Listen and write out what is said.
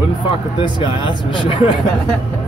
Wouldn't fuck with this guy, that's for sure.